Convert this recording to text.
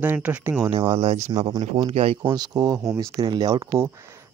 Interesting होने वाला है, जिसमें आप अपने फ़ोन के आइकॉन्स को, home screen layout को।